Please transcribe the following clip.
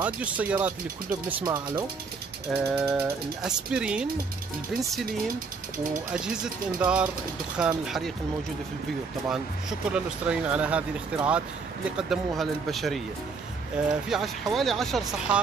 راديو السيارات اللي كله بنسمع له، الأسبرين، البنسلين، وأجهزة إنذار الدخان الحريق الموجودة في البيوت. طبعا شكرا للأستراليين على هذه الاختراعات اللي قدموها للبشرية. في حوالي 10 صحاري.